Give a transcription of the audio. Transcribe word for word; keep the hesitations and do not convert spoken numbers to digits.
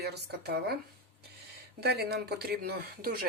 Я розкатала. Далі нам потрібно дуже